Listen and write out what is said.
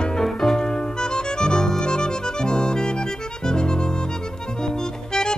(no speech)